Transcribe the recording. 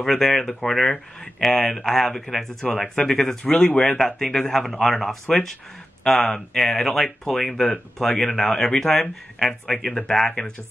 Over there in the corner, and I have it connected to Alexa because it's really weird that thing doesn't have an on and off switch. And I don't like pulling the plug in and out every time, and it's like in the back and it's just